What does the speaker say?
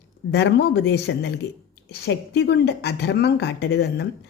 ധർമ്മോപദേശം നൽകി. ശക്തി കൊണ്ട് അധർമ്മം കാട്ടരുതെന്നും.